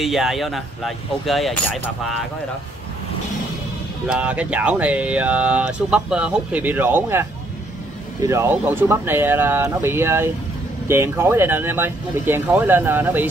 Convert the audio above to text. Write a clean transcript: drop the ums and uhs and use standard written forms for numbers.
Dài vô nè là ok rồi, chạy phà phà có gì đó. Là cái chảo này xú bắp hút thì bị rỗ nha, bị rỗ. Còn xú bắp này là nó bị chèn khói đây nè anh em ơi, nó bị chèn khói lên là nó bị.